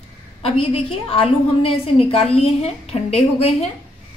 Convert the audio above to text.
अब ये देखिए आलू हमने ऐसे निकाल लिए हैं, ठंडे हो गए हैं।